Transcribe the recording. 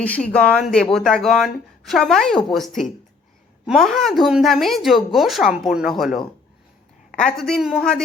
ঋষিগণ, দেবতাগণ সবাই উপস্থিত। মহা ধুমধামে যজ্ঞ সম্পূর্ণ হলো। এতদিন মহাদেব।